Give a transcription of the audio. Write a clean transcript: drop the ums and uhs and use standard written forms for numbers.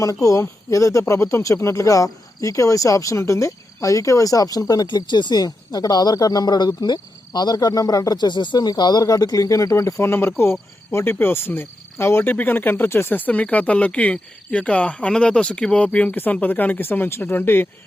మనకు ఏదైతే ప్రభుత్వం చెప్పినట్లుగా ఈకేవైసీ ఆప్షన్ ఉంటుంది. ఆ ఈకేవైసీ ఆప్షన్ పైన క్లిక్ చేసి అక్కడ ఆధార్ కార్డ్ నెంబర్ అడుగుతుంది. ఆధార్ card number enter చేసేస్తే మీకు ఆధార్ కార్డుకి లింక్ అయినటువంటి ఫోన్ నెంబర్కు ఓటీపీ వస్తుంది. ఆ ఓటీపీ కనుక ఎంటర్ చేసేస్తే మీ ఖాతాల్లోకి ఈ యొక్క అన్నదాత సుఖీభవ పిఎం కిసాన్ పథకానికి సంబంధించినటువంటి